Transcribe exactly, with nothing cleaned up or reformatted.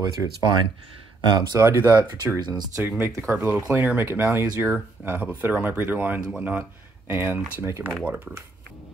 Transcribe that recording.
Way through, it's fine. Um, so I do that for two reasons: to make the carpet a little cleaner, make it mount easier, uh, help it fit around my breather lines and whatnot, and to make it more waterproof.